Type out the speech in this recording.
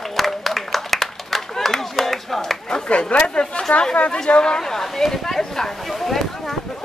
Oké, blijf even staan, vader Johan. Blijf staan.